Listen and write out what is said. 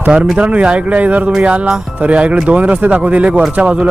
तर मित्रांनो, या इकडे जर तुम्ही याल ना, तर या इकडे दोन रस्ते दाखवतील, एक वरच्या बाजूला.